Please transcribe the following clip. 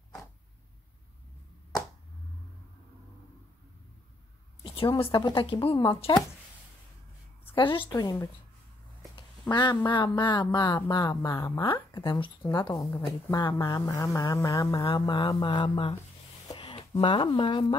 И что, мы с тобой так и будем молчать? Скажи что-нибудь. Мама, мама, мама, мама. Когда ему что-то надо, он говорит мама, мама, мама, мама, мама. Мама,